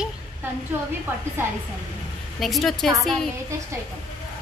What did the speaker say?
కంచోవి పట్టు శారీస్ అండి. నెక్స్ట్ వచ్చేసి లేటెస్ట్ ఐటమ్.